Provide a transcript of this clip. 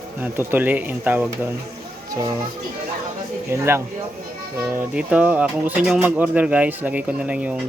Natutuli yung tawag doon. So yun lang. So dito, kung gusto niyo mag-order guys, lagay ko na lang yung